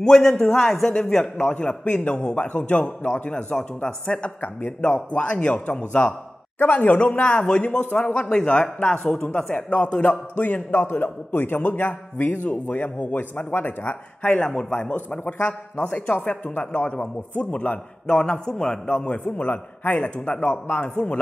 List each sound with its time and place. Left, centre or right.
0.0 s a man's voice: centre
1.2 s a man's voice: left
9.5 s a man's voice: left
13.5 s a man's voice: left
14.3 s a man's voice: left
18.0 s a man's voice: centre